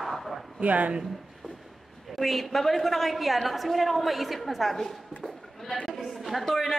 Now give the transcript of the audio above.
Yan. Wait, babalik ko na kay Kiana kasi wala na akong maisip masabi. Na-tour na.